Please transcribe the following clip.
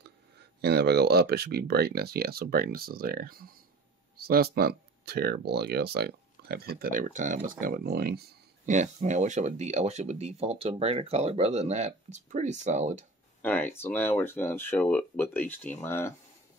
And if I go up, it should be brightness. Yeah, so brightness is there. So that's not terrible, I guess. I have to hit that every time. That's kind of annoying. Yeah, I mean, I wish it would default to a brighter color, but other than that, it's pretty solid. All right, so now we're just going to show it with HDMI.